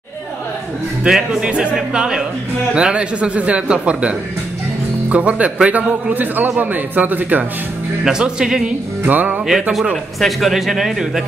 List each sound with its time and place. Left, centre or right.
1.0 s speech: centre; by 7.4 s right
8.0 s speech: centre
9.0 s speech: right
9.5 s speech: centre